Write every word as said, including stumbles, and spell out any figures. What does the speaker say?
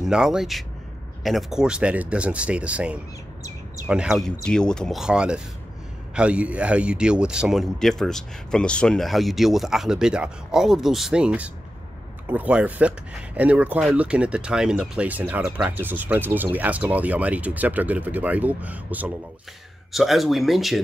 Knowledge, and of course that it doesn't stay the same on how you deal with a mukhalif, how you how you deal with someone who differs from the sunnah, how you deal with Ahl Bid'ah. All of those things require fiqh, and they require looking at the time and the place and how to practice those principles. And we ask Allah the Almighty to accept our good and forgive our evil. So as we mentioned,